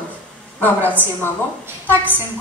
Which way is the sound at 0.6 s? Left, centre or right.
Left.